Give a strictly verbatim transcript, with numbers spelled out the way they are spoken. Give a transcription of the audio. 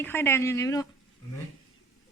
ค่อยแดงยังไงไม่รู้ เห็นไหม